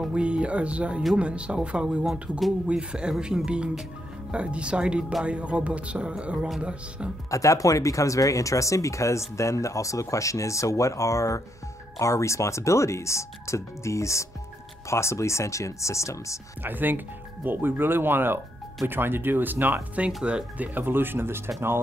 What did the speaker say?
We as humans, how far we want to go with everything being decided by robots around us. At that point, it becomes very interesting because then also the question is, so what are our responsibilities to these possibly sentient systems? I think what we really want to be trying to do is not think that the evolution of this technology